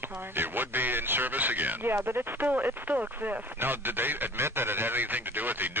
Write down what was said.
Time. It would be in service again. Yeah, but it still exists. Now, did they admit that it had anything to do with the